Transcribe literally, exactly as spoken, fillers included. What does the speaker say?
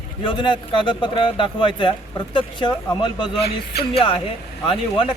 योजना कागदपत्र दाखवायचं, प्रत्यक्ष अंमलबजावणी शून्य आहे आणि वन.